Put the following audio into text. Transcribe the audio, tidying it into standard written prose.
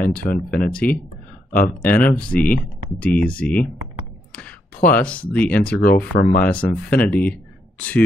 To infinity of n of z dz plus the integral from minus infinity to